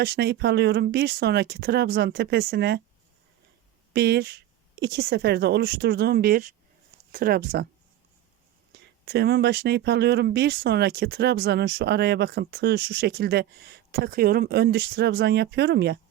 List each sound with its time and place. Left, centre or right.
0.0 s speech: right
3.9 s speech: right
8.7 s speech: right